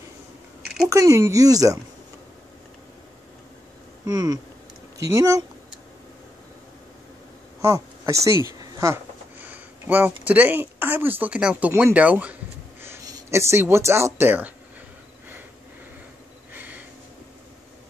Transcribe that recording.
What can you use them? Do you know? Huh, I see. Huh. Well, today I was looking out the window and see what's out there.